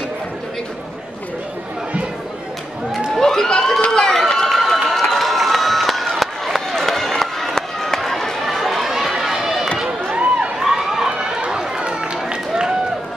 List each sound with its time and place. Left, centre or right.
3.2 s a sound: centre
3.9 s run: centre
4.5 s crowd: centre
10.6 s run: centre
11.1 s run: right